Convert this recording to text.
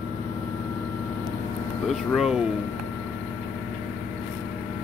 Let's roll.